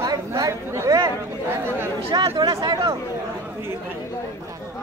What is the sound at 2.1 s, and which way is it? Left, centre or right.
Speech, right.